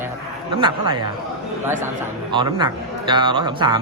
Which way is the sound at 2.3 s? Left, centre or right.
Centre.